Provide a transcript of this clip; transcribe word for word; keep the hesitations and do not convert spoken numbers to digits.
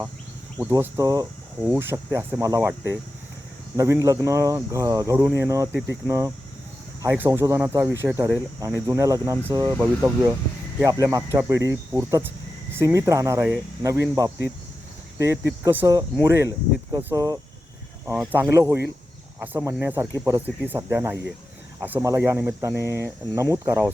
उद्ध्वस्त होऊ शकते असे मला वाटते. नवीन लग्न घ घडून येणं, ते टिकणं हा एक संशोधनाचा विषय ठरेल आणि जुन्या लग्नांचं भवितव्य हे आपल्या मागच्या पिढीपुरतंच सीमित राहणार आहे. नवीन बाबतीत ते तितकंसं मुरेल, तितकंसं चांगलं होईल असं म्हणण्यासारखी परिस्थिती सध्या नाही आहे, असं मला या निमित्ताने नमूद करावं.